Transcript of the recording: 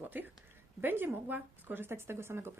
Będzie mogła skorzystać z tego samego